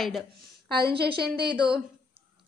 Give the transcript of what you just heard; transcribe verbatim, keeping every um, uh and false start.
അതിനുശേഷം എന്ത് ചെയ്തു?